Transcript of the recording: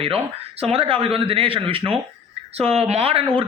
So மொதல் topic வந்து Dinesh and Vishnu. So modern ஊர்.